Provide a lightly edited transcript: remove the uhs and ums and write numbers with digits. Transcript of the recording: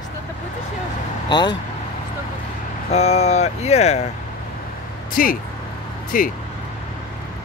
Что-то будешь, Ёжик? Huh? Что будешь? Yeah. Tea. Tea.